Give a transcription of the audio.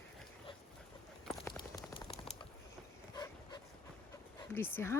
В лісі.